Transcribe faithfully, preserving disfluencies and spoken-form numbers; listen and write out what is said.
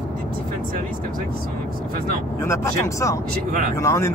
Des petits fanservice comme ça qui sont. Enfin, non. Il y en a pas tant que ça, hein. J'ai- Voilà. Il y en a un.